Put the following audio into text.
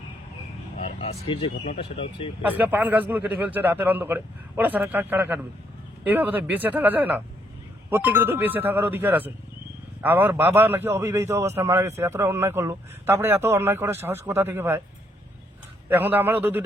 আর আজকের যে ঘটনাটা সেটা হচ্ছে আজকে পান গাছগুলো কেটে ফেলছে রাতের অন্ধকারে, ওরা ছাড়া কারা কাটবে? এইভাবে তো বেঁচে থাকা যায় না, প্রত্যেকেরই তো বেঁচে থাকার অধিকার আছে। আমার বাবা নাকি অবিবাহিত অবস্থায় মারা গেছে, এতটা অন্যায় করলো, তারপরে এত অন্যায় করার সাহস কোথা থেকে পায়? এখন তো আমারও তো দুইটা।